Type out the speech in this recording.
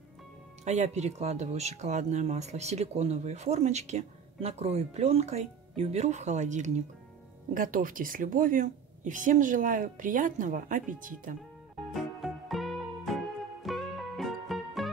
А я перекладываю шоколадное масло в силиконовые формочки, накрою пленкой и уберу в холодильник. Готовьте с любовью и всем желаю приятного аппетита!